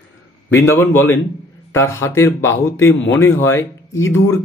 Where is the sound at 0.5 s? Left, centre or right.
Centre.